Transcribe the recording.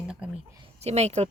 Na kami. Si Michael.